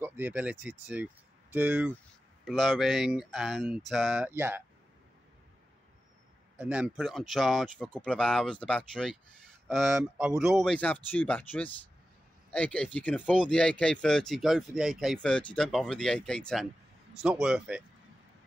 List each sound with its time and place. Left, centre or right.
0.0 s speech: centre
6.6 s speech: centre